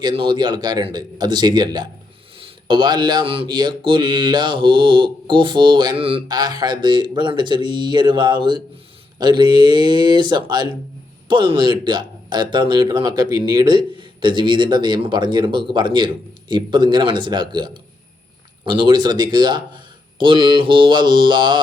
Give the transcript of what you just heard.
എന്നോതിയ ആൾക്കാരുണ്ട്, അത് ശരിയല്ല. വലം യകുല്ലഹു കുഫുവൻ അഹദ്. ഇവിടെ കണ്ട ചെറിയൊരു വാവ്, അത് ലേശം അല്പം നീട്ടുക. എത്ര നീട്ടണമെന്നൊക്കെ പിന്നീട് തജ്വീദിന്റെ നിയമം പറഞ്ഞു തരുമ്പോൾ നിങ്ങൾക്ക് പറഞ്ഞു തരും. ഇപ്പം ഇതിങ്ങനെ മനസ്സിലാക്കുക. ഒന്നുകൂടി ശ്രദ്ധിക്കുക. ഖുൽ.